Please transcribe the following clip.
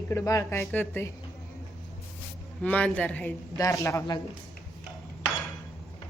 इकडं बाळ काय करतंय? मांजर आहे, दार लावा लागेल.